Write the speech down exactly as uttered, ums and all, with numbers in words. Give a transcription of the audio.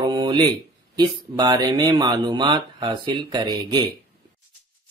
फार्मूले इस बारे में मालूमात हासिल करेंगे।